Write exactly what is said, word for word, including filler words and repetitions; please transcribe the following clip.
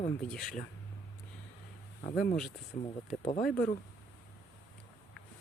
Вам відішлю. А ви можете замовити по вайберу.